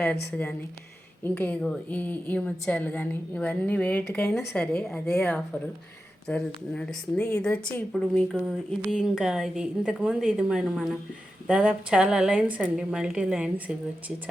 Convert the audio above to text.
Pearls కానీ, ఇంకా ఇగో ఈ ముత్యాలు కానీ, ఇవన్నీ వేటికైనా సరే అదే ఆఫరు నడుస్తుంది. ఇది వచ్చి ఇప్పుడు మీకు ఇది ఇంకా ఇది ఇంతకుముందు ఇది మనం దాదాపు చాలా లైన్స్ అండి, మల్టీ లైన్స్ ఇవి వచ్చి.